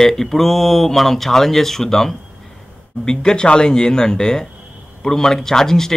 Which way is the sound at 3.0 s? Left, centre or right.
Left.